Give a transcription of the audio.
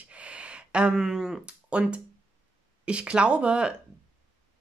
Und ich glaube,